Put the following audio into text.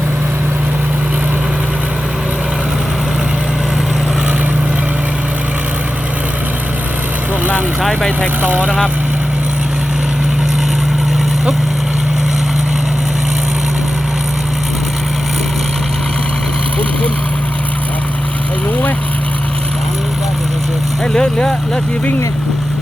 ช่วงล่างใช้ใบแท็กต่อนะครับ ปึ๊บ คุณ ไอ้รู้ไหม ไอ้เหลือกี่วิ่งนี่